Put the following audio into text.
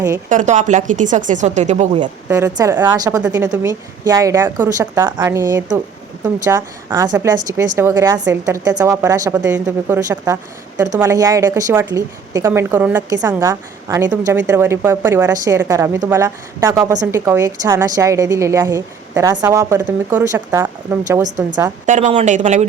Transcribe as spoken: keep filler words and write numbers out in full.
आहे तर तो आपला किती सक्सेस होतोय ते बघूयात. तर चल, अशा पद्धतीने तुम्ही ही आयडिया करू शकता आणि तो तुमच्या असं प्लॅस्टिक वेस्ट वगैरे असेल तर त्याचा वापर अशा पद्धतीने तुम्ही करू शकता. तर तुम्हाला ही आयडिया कशी वाटली ते कमेंट करून नक्की सांगा आणि तुमच्या मित्रपरि प परिवारात शेअर करा. मी तुम्हाला टाकाऊपासून टिकाऊ एक छान अशी आयडिया दिलेली आहे, तर असा वापर तुम्ही करू शकता तुमच्या वस्तूंचा. तर मग मंडळी, तुम्हाला व्हिडिओ.